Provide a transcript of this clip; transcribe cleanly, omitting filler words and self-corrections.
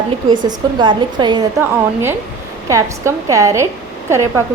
Garlic వేసేసుకొని garlic fry అయిన తర్వాత onion, capsicum, carrot, కరివేపాకు.